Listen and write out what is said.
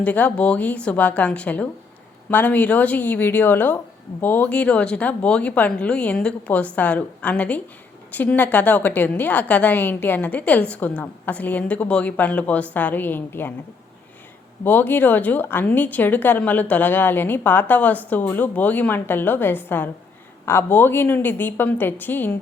ముందుగా భోగి శుభాకాంక్షలు. మనం ఈరోజు ఈ వీడియోలో భోగి రోజున భోగి పండ్లు ఎందుకు పోస్తారు అన్నది చిన్న కథ ఒకటి ఉంది. ఆ కథ ఏంటి అన్నది తెలుసుకుందాం. అసలు ఎందుకు భోగి పండ్లు పోస్తారు ఏంటి అన్నది. భోగి రోజు అన్ని చెడు కర్మలు తొలగాలి అని పాత వస్తువులు భోగి మంటల్లో వేస్తారు. ఆ భోగి నుండి దీపం తెచ్చి.